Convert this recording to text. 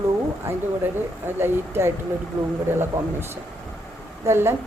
Blue, അതിന്റെ കൂടെ ഒരു ലൈറ്റായിട്ടുള്ളൊരു ബ്ലൂവും കൂടെയുള്ള കോമ്പിനേഷൻ. ഇതെല്ലാം.